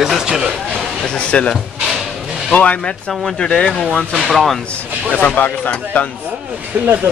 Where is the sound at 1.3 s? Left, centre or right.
Left.